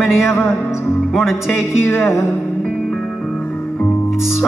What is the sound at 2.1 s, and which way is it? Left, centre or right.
Music, left.